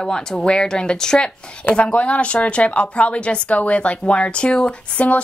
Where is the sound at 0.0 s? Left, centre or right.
Centre.